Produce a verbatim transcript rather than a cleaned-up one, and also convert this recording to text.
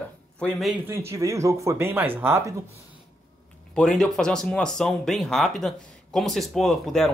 Foi meio intuitivo aí, o jogo foi bem mais rápido. Porém, deu para fazer uma simulação bem rápida. Como vocês puderam